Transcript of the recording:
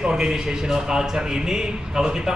Organizational culture ini kalau kita